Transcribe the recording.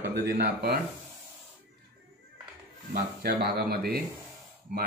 पद्धतीनं आपण मागच्या भागामध्ये.